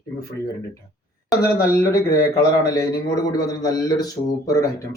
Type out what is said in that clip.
Free വരുന്നുണ്ട് കേട്ടോ. വന്നിട്ട് നല്ലൊരു ഗ്രേ കളറാണ്. ലൈനിങ്ങോട് കൂടി വന്നിട്ട് നല്ലൊരു സൂപ്പർ ഒരു ഐറ്റം.